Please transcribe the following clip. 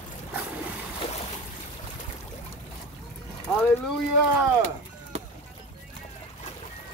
Hallelujah.